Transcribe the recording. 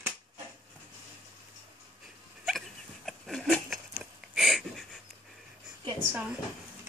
Get some.